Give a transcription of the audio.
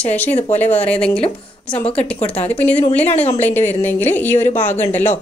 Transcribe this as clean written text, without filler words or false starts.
ശേഷം ഇതുപോലെ വേറെ ഏതെങ്കിലും ഒരു സംഭവം കെട്ടിക്കൊടുത്താൽ മതി. പിന്നെ ഇതിനുള്ളിലാണ് കംപ്ലൈൻറ്റ് വരുന്നതെങ്കിൽ ഈ ഒരു ഭാഗം ഉണ്ടല്ലോ,